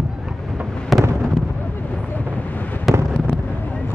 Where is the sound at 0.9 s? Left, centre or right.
Centre.